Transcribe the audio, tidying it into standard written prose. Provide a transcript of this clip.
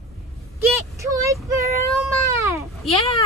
Get toys for Oma. Yeah.